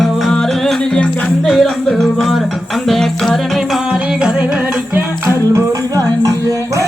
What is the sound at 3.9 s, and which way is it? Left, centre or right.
Music, centre.